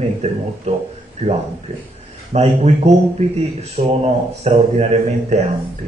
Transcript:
Molto più ampio, ma i cui compiti sono straordinariamente ampi.